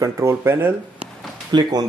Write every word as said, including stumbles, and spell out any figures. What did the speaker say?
Control panel. Click on